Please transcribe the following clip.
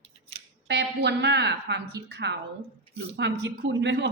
แปรปรวนมากอะความคิดเขา หรือความคิดคุณไม่บอก